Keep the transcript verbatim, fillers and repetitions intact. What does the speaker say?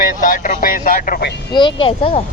साठ रुपये, साठ रुपये. यो एक घ्यायचा का?